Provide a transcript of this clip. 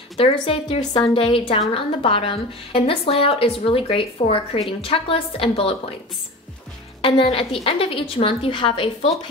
Thursday through Sunday down on the bottom. And this layout is really great for creating checklists and bullet points. And then at the end of each month, you have a full